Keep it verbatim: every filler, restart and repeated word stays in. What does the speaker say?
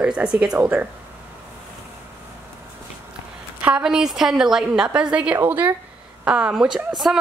As he gets older. Havanese tend to lighten up as they get older, um, which some